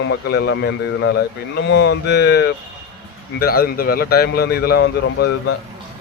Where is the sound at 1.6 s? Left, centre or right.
Left.